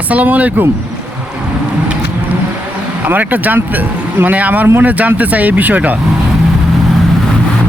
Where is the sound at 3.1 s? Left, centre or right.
Right.